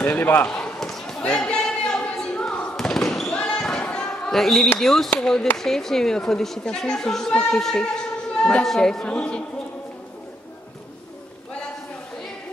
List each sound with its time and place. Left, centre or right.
0.0 s speech: left
0.5 s basketball bounce: centre
4.7 s a woman's voice: centre